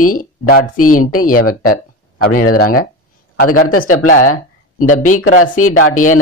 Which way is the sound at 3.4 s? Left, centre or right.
Left.